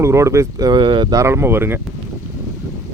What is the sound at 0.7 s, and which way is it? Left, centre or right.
Speech, right.